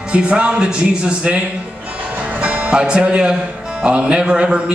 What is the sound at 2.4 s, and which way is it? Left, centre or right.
Speech, right.